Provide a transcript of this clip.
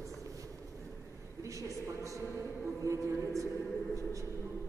Když je spatřili, pověděli, co jim bylo řečeno.